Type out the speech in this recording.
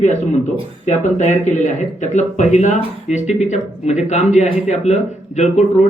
असं म्हणतो, ते आपण तयार केलेले आहेत. त्यातलं पहिला STPच्या म्हणजे काम जे आहे ते आपलं जळकोट रोड.